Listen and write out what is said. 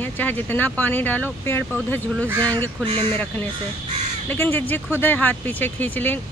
चाहे जितना पानी डालो पेड़ पौधे झुलस जाएंगे खुले में रखने से। लेकिन जिज्जी खुद है हाथ पीछे खींच लें।